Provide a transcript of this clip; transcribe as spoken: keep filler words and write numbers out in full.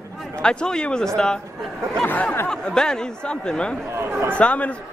I told you he was a star. Uh, Ben, he's something, man. Simon is.